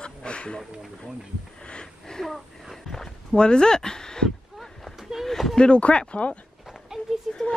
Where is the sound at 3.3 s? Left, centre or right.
Centre.